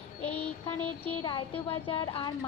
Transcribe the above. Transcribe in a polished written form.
এইখানের যে রায়তো বাজার আর।